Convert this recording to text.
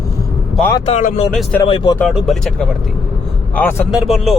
పాతాళంలోనే స్థిరమైపోతాడు బలిచక్రవర్తి. ఆ సందర్భంలో